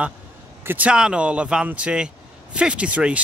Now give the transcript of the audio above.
Catano Levante, 53